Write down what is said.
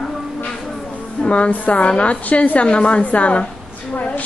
Mansana. Ce înseamnă mansana?